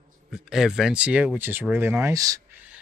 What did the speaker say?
Air vents here, which is really nice.